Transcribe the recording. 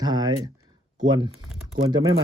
ท้าย กวน กวนจะไม่มา